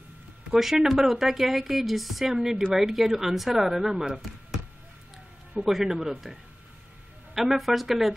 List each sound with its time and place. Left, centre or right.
0.5 s a woman's voice: centre
5.7 s a woman's voice: centre
7.3 s a woman's voice: centre